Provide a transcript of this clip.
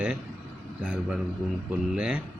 চারবার গুণ করলে।